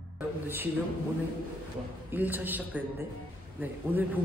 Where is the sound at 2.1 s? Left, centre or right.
Centre.